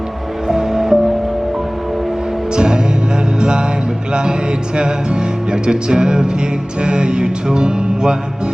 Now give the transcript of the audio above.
ใจละลายเมื่อใกล้เธอ อยากจะเจอเพียงเธออยู่ทุกวัน